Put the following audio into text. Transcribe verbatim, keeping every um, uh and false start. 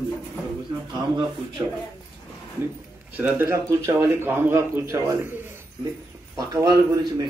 ఇక్కడ కూర్చున్న కాముగా కూర్చోవాలి, శ్రద్ధగా కూర్చోవాలి, కాముగా కూర్చోవాలి. పక్క వాళ్ళ గురించి మీకు.